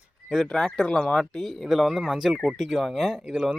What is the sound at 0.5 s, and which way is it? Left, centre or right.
Speech, centre.